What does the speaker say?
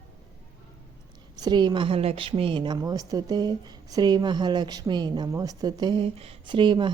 శ్రీ మహాలక్ష్మి నమోస్తుతే, శ్రీ మహాలక్ష్మి నమోస్తుతే, శ్రీ.